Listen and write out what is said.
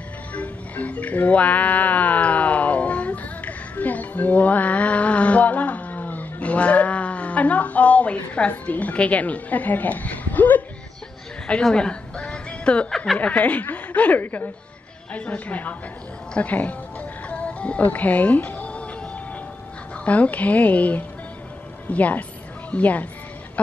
Wow. Yes. Wow. Voila. Wow. I'm not always crusty. Okay, get me. Okay, okay. I just want the, wait, okay. There we go. I just want my outfit. Okay. Okay. Okay. Yes. Yes.